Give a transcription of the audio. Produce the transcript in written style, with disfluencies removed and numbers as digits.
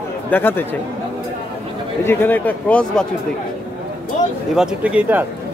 দেখাতে চাই। এই যে এখানে একটা ক্রস বাছুর দেখছি, এই বাছুরটা কি এটা?